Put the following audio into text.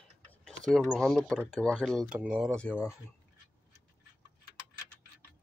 Lo estoy aflojando para que baje el alternador hacia abajo.